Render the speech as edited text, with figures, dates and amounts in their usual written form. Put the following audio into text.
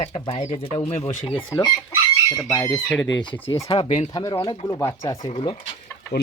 একটা বাইরে যেটা উমে বসে গেছিলো সেটা বাইরে ছেড়ে দিয়ে এসেছি। এছাড়া বেনথামের অনেকগুলো বাচ্চা আছে, এগুলো।